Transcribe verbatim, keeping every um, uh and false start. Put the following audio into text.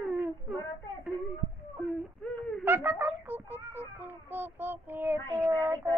Hai, vrea.